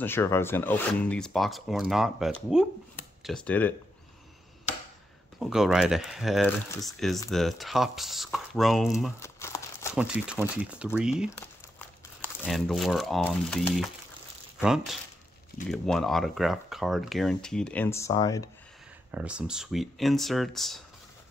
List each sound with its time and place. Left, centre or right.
0.0 s speech: centre
5.4 s speech: centre
9.2 s crumpling: centre
9.9 s speech: centre
11.3 s speech: centre
19.1 s speech: centre